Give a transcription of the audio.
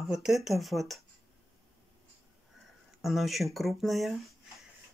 Вот это вот, она очень крупная.